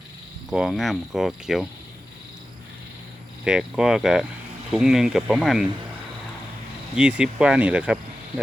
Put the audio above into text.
กองามกอเขียว แตกกอกะถุงหนึ่งกับประมาณ20กว่านี่แหละครับ